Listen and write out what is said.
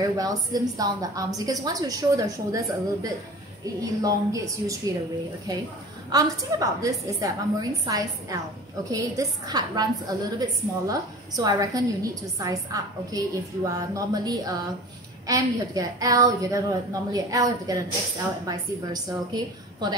Very well, slims down the arms, because once you show the shoulders a little bit, it elongates you straight away, okay? The thing about this is that I'm wearing size L, okay? This cut runs a little bit smaller, so I reckon you need to size up, okay? If you are normally a M, you have to get an L. If you're normally an L, you have to get an XL, and vice versa, okay? For the